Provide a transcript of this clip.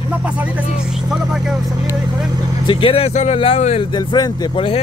Una pasadita así, solo para que se mire diferente. Si quieres solo el lado del frente, por ejemplo.